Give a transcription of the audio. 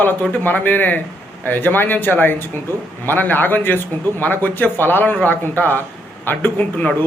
వాళ్ళతోటి మనమేనే యజమాన్యం చెలాయించుకుంటూ మనల్ని ఆగం చేసుకుంటూ మనకొచ్చే ఫలాలను రాకుండా అడ్డుకుంటున్నాడు.